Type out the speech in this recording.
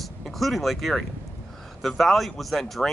including Lake Erie. The valley was then drained.